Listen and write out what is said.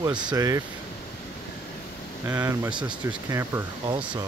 Was safe, and my sister's camper also.